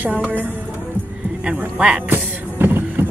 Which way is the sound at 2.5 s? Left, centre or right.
Right.